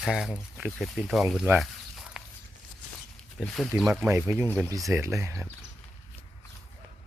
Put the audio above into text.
ทางคือเพชรพินทองเพิ่นว่า เป็นคนที่มักไม้พะยุงเป็นพิเศษเลยครับ